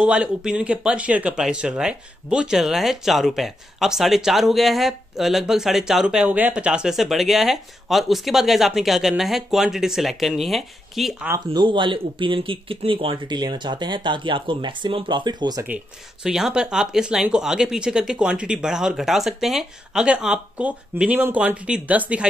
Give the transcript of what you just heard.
वाले ओपिनियन के पर शेयर का प्राइस चल रहा है वो चल रहा है 4 रुपए। अब 4.5 हो गया है, लगभग 4.5 रुपए हो गया है, 50 पैसे बढ़ गया है। और उसके बाद गाइस आपने क्या करना है, क्वांटिटी सिलेक्ट करनी है कि आप नो वाले ओपिनियन की कितनी क्वांटिटी लेना चाहते हैं ताकि आपको मैक्सिमम प्रॉफिट हो सके। सो यहां पर आप इस लाइन को आगे पीछे करके क्वांटिटी बढ़ा और घटा सकते हैं। अगर आपको मिनिमम क्वांटिटी 10 दिखाई